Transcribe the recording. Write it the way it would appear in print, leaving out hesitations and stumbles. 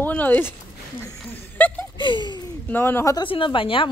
Uno dice. No, nosotros sí nos bañamos.